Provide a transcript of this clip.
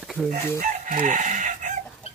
ឃើញទៀតនេះ។